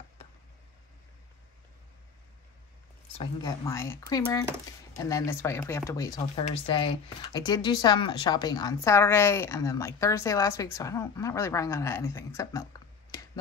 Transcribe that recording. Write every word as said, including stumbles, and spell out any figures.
So I can get my creamer. And then this way, if we have to wait till Thursday, I did do some shopping on Saturday and then like Thursday last week. So I don't, I'm not really running out of anything except milk.